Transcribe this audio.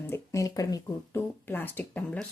నేను ఇక్కడ మీకు 2 ప్లాస్టిక్ టంబ్లర్స్.